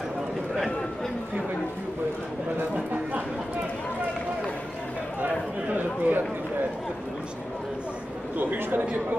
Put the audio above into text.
Кто, Гришка не.